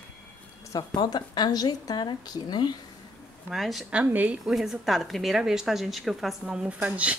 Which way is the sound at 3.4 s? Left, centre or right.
Centre.